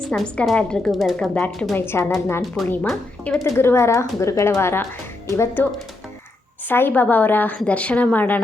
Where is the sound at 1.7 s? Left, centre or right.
Left.